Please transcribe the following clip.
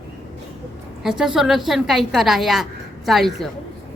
ह्याचं संरक्षण काही करा या चाळीचं.